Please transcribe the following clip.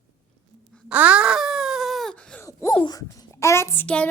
Aa! Evet, gene.